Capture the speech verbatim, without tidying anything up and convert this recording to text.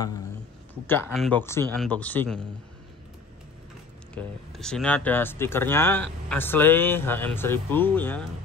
Buka unboxing unboxing. Oke, di sini ada stikernya Ashley H M seribu ya.